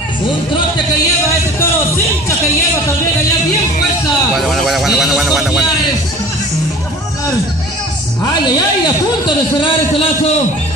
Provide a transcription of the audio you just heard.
Un trote que lleva este toro, cincha que lleva también allá bien puesta. Bueno. Ay, ay, ay, a punto de cerrar este lazo.